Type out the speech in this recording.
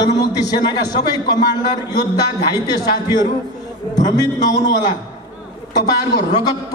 जनमुक्ति सेनाका सबै कमान्डर, योद्धा, घाइते साथीहरू भ्रमित नहुनुहोला। तपाईहरुको रगत।